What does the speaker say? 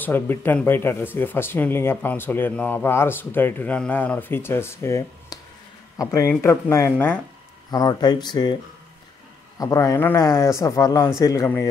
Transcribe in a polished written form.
Bit and byte address, இது first யூனிட்லையும் கேட்பாங்கன்னு சொல்லியிருந்தோம். அப்புறம் RS-232 என்ன, அதனோட ஃபீச்சர்ஸு, அப்புறம் இன்டரப்ட்னா என்ன, அதனோட டைப்ஸு, அப்புறம் என்னென்ன எஸ்எஃப்ஆர்லாம் வந்து சீரியல் கம்யூனிகேஷன்.